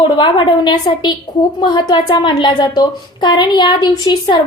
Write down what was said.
गोडवा वाढवण्यासाठी खूप महत्त्वाचा मानला जातो, कारण या दिवशी सर्व.